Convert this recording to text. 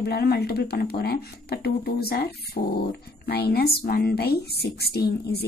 டேபிளால் multiple பண்ண போகிறேன். இப்போ 2 2s are 4 minus 1 by 16 is.